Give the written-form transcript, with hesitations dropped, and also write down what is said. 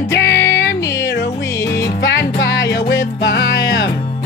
Damn near a week fighting fire with fire.